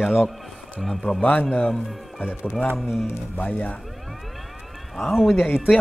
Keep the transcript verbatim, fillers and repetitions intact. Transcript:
Dialog dengan Probanem, ada Purnami, Baya. Mau dia itu yang.